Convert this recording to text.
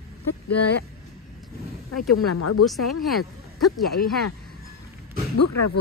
Thích ghê á. Nói chung là mỗi buổi sáng ha, thức dậy ha, bước ra vườn.